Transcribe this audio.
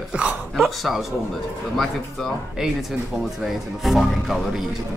En nog saus 100. Dat maakt in totaal 2122 fucking calorieën zitten.